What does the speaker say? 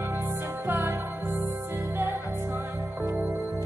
Supposed to the time.